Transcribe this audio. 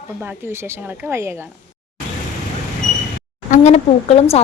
അപ്പം ബാക്കി വിശേഷങ്ങളൊക്കെ വഴിയെ കാണാം. അങ്ങനെ പൂക്കളും.